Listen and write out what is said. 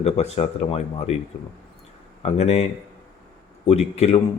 പശ്ചാത്തലമായി മാറിയിരിക്കുന്നു. അങ്ങനെ ഒരിക്കലും.